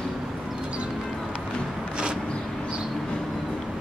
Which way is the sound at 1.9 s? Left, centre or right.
Right.